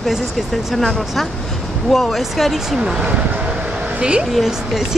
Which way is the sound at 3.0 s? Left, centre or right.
Right.